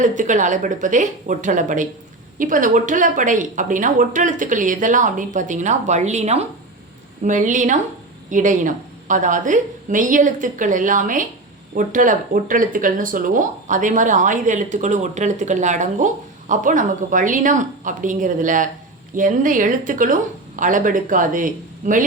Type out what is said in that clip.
எழுத்துக்கள் அளபெடுப்பதே ஒற்றளபடை. இப்போ இந்த ஒற்றளபடை அப்படின்னா ஒற்றெழுத்துக்கள் எதெல்லாம் அப்படின்னு பார்த்தீங்கன்னா வல்லினம், மெல்லினம், இடையினம். அதாவது மெய்யெழுத்துக்கள் எல்லாமே ஒற்றெழுத்துக்கள்னு சொல்லுவோம். அதே மாதிரி ஆயுத எழுத்துக்களும் ஒற்றெழுத்துக்களில் அடங்கும். அப்போ நமக்கு வல்லினம் அப்படிங்கிறதுல எந்த எழுத்துக்களும் அளபெடுக்காது.